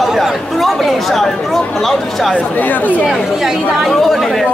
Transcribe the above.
ရတယ်သူတို့ဘယ်လိုရှာတယ်သူတို့ဘယ်လောက်ထိရှာတယ်ဆိုတော့သူတို့အနေနဲ့။